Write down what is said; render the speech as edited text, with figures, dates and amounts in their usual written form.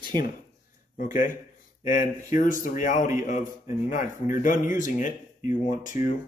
Patina, okay? And here's the reality of any knife. When you're done using it, you want to